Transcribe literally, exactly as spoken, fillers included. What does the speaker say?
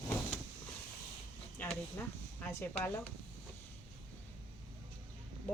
આ રીતના આ છે પાલવ.